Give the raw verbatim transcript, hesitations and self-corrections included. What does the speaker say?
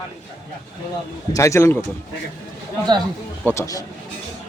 চাইছিলেন কত? পঁচাশি। পঁচাশি।